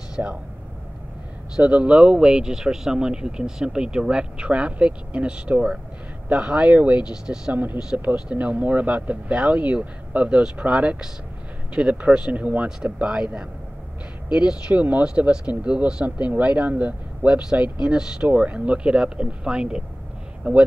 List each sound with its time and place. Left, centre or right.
0.2 s speech: right
1.6 s speech: centre